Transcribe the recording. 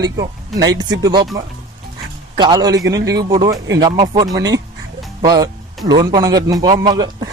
வலிக்கும், night shift பார்ப்பேன், கால் வலிக்கணும் leave போடுவேன். எங்கள் அம்மா ஃபோன் பண்ணி லோன் பணம் கட்டணும் போம்பாங்க.